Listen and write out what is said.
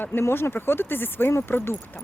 Не можна приходити зі своїми продуктами.